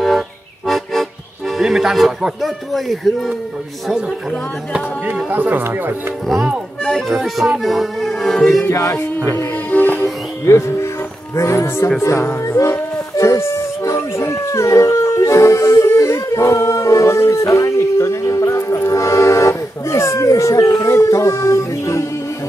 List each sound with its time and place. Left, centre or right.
0.7 s music: centre
1.6 s speech: centre
5.3 s speech: right
6.8 s speech: centre
8.6 s speech: left
9.7 s music: left
10.4 s speech: left
15.8 s music: left